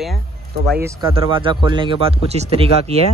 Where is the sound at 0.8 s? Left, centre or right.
Centre.